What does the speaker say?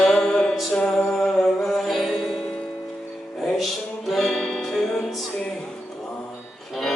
อเจออะไร ให้ฉันเป็นพื้นที่ปลอดภัย